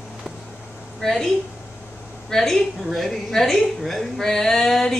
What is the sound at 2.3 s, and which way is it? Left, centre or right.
A woman's voice, centre.